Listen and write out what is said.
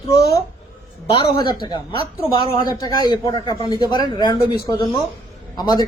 12,000 টাকা, মাত্র 12,000 টাকা এই প্রোডাক্ট আপনারা নিতে পারেন র্যান্ডম ইউজ করার জন্য আমাদের।